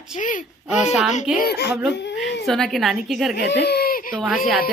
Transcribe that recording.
शाम के हम लोग सोना के नानी के घर गए थे, तो वहाँ से आते।